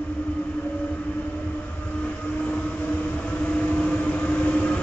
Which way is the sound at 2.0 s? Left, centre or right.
Left.